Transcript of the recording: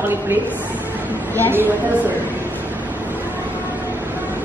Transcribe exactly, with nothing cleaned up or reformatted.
Chocolate flakes? Yes. Okay, what else, sir?